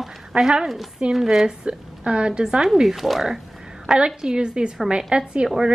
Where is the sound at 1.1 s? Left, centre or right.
Centre.